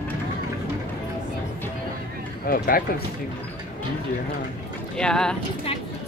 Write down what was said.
Oh, backflips seem easier, huh? Yeah.